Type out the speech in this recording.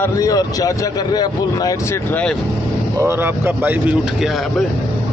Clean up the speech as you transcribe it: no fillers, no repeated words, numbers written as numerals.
रही है और चाचा कर रहे हैं फुल नाइट से ड्राइव, और आपका भाई भी उठ गया है अब।